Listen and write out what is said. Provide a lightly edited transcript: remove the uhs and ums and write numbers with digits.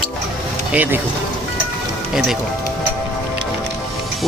ये देखो, ये देखो।